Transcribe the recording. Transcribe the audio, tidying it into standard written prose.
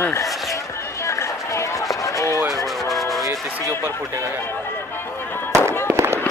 ओए ओए ओए, ये किसी के ऊपर फूटेगा क्या?